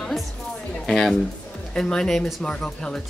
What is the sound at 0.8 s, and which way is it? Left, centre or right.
Speech, centre.